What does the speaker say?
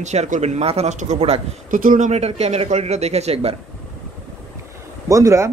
Share করবেন, মাথা নষ্ট করে প্রোডাক্ট। তো চলুন আমরা এটার ক্যামেরা কোয়ালিটিটা দেখেছি একবার। বন্ধুরা।